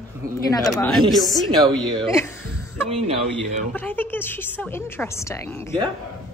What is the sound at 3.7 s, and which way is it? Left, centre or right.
A woman's voice, centre.